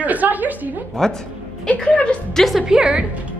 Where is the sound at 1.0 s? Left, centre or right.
Centre.